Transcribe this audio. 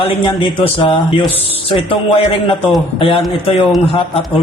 Galing yan dito sa fuse. So itong wiring na to, ayan, ito yung hot at